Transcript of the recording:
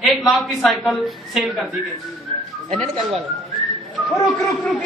1 लाख की cycle cell कर दी गई। रुक रुक रुक।